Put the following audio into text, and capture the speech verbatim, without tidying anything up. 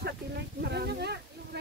Satellite, marami.